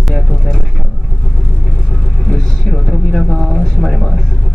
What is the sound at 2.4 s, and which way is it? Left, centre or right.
Vehicle, centre.